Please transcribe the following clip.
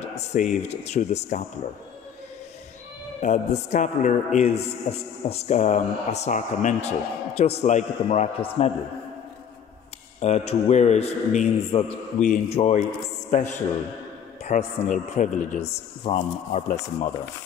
Saved through the scapular. The scapular is a sacramental, just like the miraculous medal. To wear it means that we enjoy special personal privileges from our Blessed Mother.